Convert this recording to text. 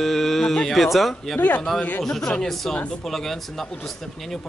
pieca? Ja No jak wykonałem nie? No bronił tu orzeczenie sądu polegające na udostępnieniu.